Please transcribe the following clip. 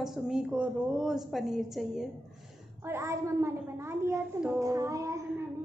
सुमी को रोज़ पनीर चाहिए। और आज मम्मा ने बना लिया तो खाया है मैंने।